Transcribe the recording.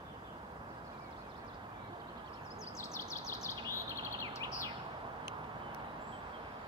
(no speech)